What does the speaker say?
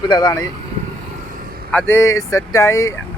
അതാണ്. അത് സെറ്റായി.